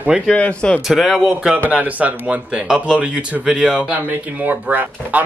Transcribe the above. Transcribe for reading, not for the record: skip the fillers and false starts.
Wake your ass up. Today I woke up and I decided one thing. Upload a YouTube video. I'm making more brown. I'm